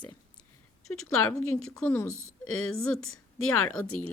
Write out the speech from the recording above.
Çocuklar, bugünkü konumuz zıt, diğer adıyla.